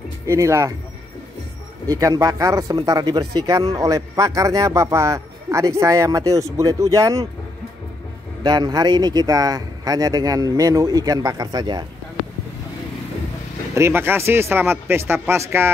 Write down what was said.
Inilah ikan bakar sementara dibersihkan oleh pakarnya Bapak adik saya Mateus Bulet Ujan. Dan hari ini kita hanya dengan menu ikan bakar saja. Terima kasih, selamat Pesta Paskah.